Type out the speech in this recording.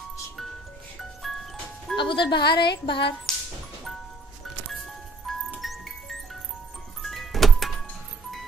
अब उधर बाहर है, एक बाहर।